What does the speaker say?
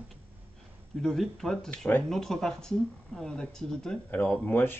Ludovic, toi, tu es sur une autre partie d'activité? Alors moi, je